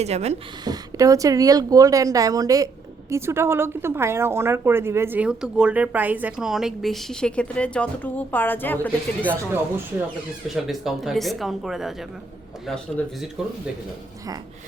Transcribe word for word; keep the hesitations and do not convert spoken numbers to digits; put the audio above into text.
যাবেন। এটা হচ্ছে real gold and ডায়মন্ডে কিছুটা হলেও কিন্তু ভাইয়ারা অনার করে দিবে, যেহেতু গোল্ডের প্রাইস এখন অনেক বেশি, সেক্ষেত্রে যতটুকু পারা যায় আপনাদেরকে আমাদের পেজ থেকে আসলে ডিসকাউন্ট অবশ্যই আপনাকে স্পেশাল ডিসকাউন্ট থাকবে। ডিসকাউন্ট করে দেওয়া যাবে। আপনি আসলে আমাদের ভিজিট করুন, দেখে যান। হ্যাঁ।